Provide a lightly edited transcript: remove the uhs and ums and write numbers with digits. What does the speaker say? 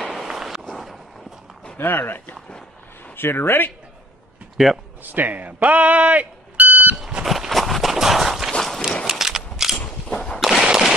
All right. Shooter ready? Yep. Stand by.